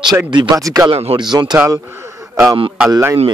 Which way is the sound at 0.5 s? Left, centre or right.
Right.